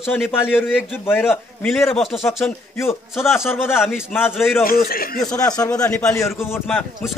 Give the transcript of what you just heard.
नेपालीहरू एकजुट भएर मिलेर बस्न सक्छन्। यो सदा सर्वदा हामी माझ रहिरहोस्, यो सदा सर्वदा नेपालीहरूको ओठमा।